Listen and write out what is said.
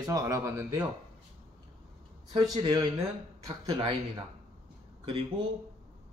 알아봤는데요. 설치되어 있는 덕트 라인이나 그리고